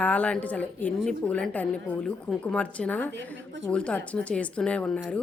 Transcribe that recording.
చాలా అంటే చాలా ఎన్ని పువ్వులు అంటే అన్ని పువ్వులు కుంకుమార్చన పువ్వులతో అర్చన చేస్తూనే ఉన్నారు.